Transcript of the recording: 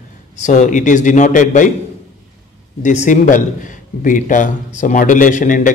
So it is denoted by the symbol beta. So modulation index.